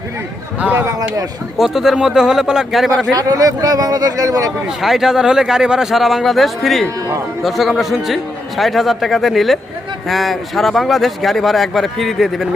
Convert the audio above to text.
বাংলাদেশ। কতদের মধ্যে হলে পালা গাড়ি ভাড়া ফ্রি? হলে গোটা বাংলাদেশ গাড়ি ভাড়া ফ্রি। 60,000 হলে গাড়ি ভাড়া সারা বাংলাদেশ ফ্রি। দর্শক, আমরা শুনছি 60,000 টাকাতে নিলে সারা বাংলাদেশ গাড়ি ভাড়া একবারে ফ্রি দিয়ে দেবেন।